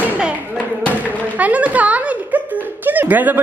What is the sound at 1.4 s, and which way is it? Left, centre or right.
Speech, right.